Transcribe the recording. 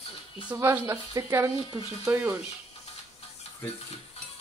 Co można w piekarniku, czy to już? Frytki.